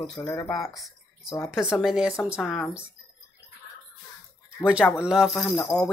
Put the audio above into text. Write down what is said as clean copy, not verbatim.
Go to the litter box. So I put some in there sometimes, which I would love for him to always.